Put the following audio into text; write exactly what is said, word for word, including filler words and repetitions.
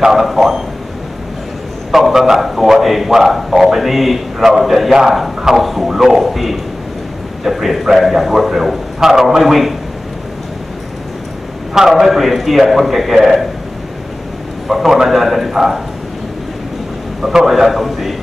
ชาวนคร ต้องตระหนักตัวเองว่าต่อไปนี้เราจะย่างเข้าสู่โลกที่ จะเปลี่ยนแปลงอย่างรวดเร็ว ถ้าเราไม่วิ่ง ถ้าเราไม่เปลี่ยนเกียร์คนแก่ๆขอโทษอาจารย์จนิฐา ขอโทษอาจารย์สมศรี